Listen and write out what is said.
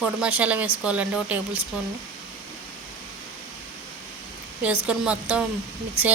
పొడి మసాలా వేసుకోవాలండి, ఒక టేబుల్ స్పూన్ వేసుకొని మొత్తం మిక్స్.